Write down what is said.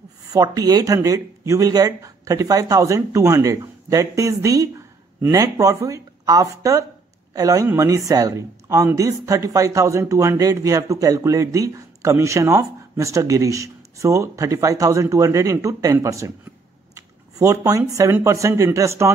4,800, you will get 35,200. That is the net profit after allowing Manish salary. On this 35,200, we have to calculate the commission of Mr. Girish. So 35,200 into 10%. 4.7% interest on